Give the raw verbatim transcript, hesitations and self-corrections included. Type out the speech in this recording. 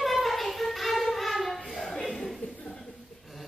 Papa, ik kan ademhalen.